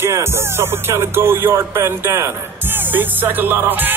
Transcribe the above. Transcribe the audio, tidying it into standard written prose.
Gander, Tropicana Gold Yard bandana. Big sack, a lot of.